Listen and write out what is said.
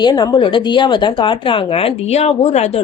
நம்மளோட தியாவை தான் காட்டுறாங்க. தியாவும் ரதனும்.